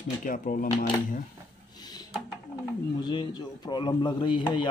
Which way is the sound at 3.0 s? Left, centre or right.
Centre.